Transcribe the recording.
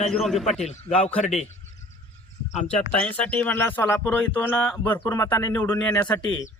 रोंगे पाटील, गाव खर्डे. आमच्या ताईंसाठी म्हणला सोलापूर इथून भरपूर मताने निवडून येण्यासाठी.